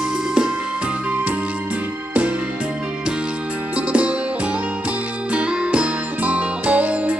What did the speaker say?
(no speech)